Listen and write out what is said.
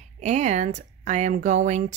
And I am going